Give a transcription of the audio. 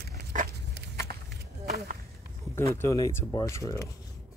We're gonna donate to Bartrell.